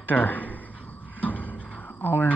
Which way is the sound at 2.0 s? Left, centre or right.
Left.